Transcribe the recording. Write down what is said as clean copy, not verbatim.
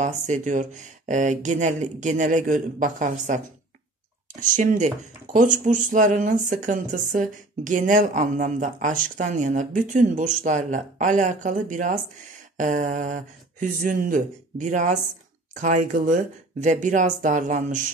Bahsediyor genele bakarsak. Şimdi Koç burçlarının sıkıntısı genel anlamda aşktan yana bütün burçlarla alakalı biraz hüzünlü, biraz kaygılı ve biraz darlanmış.